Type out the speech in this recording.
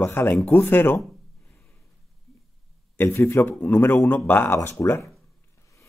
Bajada en Q0, el flip-flop número 1 va a bascular.